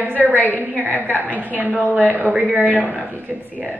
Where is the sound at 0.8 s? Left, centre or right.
Right.